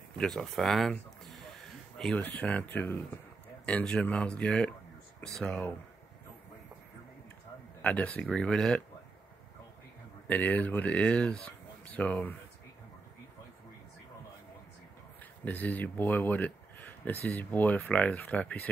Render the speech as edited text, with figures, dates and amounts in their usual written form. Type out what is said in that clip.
Just a fine. He was trying to injure Myles Garrett, so I disagree with that. It is what it is. So this is your boy with it. This is your boy Fly Fly. Peace.